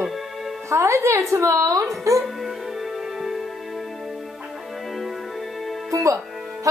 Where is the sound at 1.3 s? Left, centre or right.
Right.